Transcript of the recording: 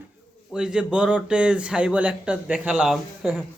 ওই যে বড়টে সাইবল একটা দেখালাম।